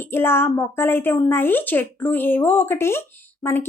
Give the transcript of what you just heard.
ఇలా మొక్కలైతే ఉన్నాయి, చెట్లు ఏవో ఒకటి మనకి.